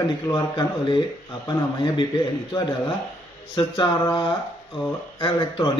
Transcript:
Dikeluarkan oleh BPN itu adalah secara elektronik.